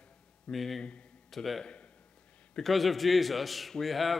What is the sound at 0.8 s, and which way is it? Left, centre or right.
Speech, left.